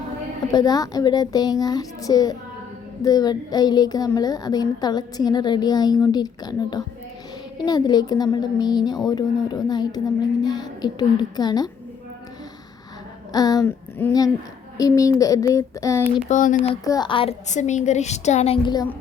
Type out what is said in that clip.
അപ്പോൾ ഇതാ ഇവിടെ തേങ്ങ അരച്ച് ഇത് അതിലേക്ക് നമ്മൾ അതിങ്ങനെ തിളച്ചിങ്ങനെ റെഡി ആയിക്കൊണ്ടിരിക്കുകയാണ് കേട്ടോ. ഇനി അതിലേക്ക് നമ്മുടെ മീൻ ഓരോന്നോരോന്നായിട്ട് നമ്മളിങ്ങനെ ഇട്ട് കൊടുക്കുകയാണ്. ഞാൻ ഈ മീൻ കറി ഇനിയിപ്പോൾ നിങ്ങൾക്ക് അരച്ച മീൻ കറി ഇഷ്ടമാണെങ്കിലും.